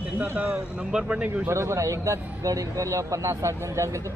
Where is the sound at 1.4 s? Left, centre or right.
Right.